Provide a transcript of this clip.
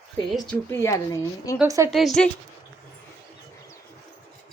Face చూపియాలని. ఇంకొకసారి taste చేయి.